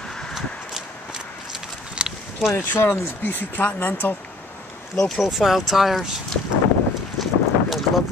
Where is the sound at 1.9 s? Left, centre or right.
Centre.